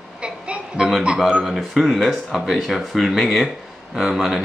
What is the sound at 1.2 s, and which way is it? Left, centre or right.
A man's voice, centre.